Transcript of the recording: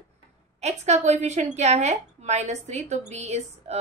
X का coefficient क्या है? -3, तो b is